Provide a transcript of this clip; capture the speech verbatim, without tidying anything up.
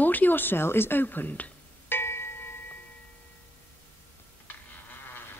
Door to your cell is opened.